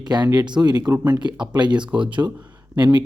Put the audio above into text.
Candidates ఈ రిక్రూట్మెంట్కి apply చేసుకోవచ్చు. నేను మీకు.